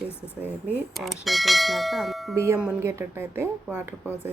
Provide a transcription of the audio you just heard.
చేసేసేయండి. వాష్ చేసేసినాక బియ్యం మునిగేటట్టు అయితే వాటర్ పోసే.